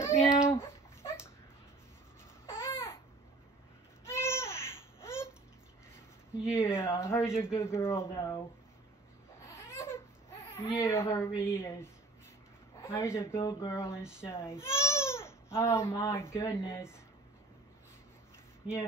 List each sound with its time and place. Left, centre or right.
0.0 s a sound: centre
2.4 s babbling: centre
4.0 s baby cry: centre
6.6 s a woman's voice: centre
9.5 s a sound: centre
10.6 s a woman's voice: centre
18.6 s speech: centre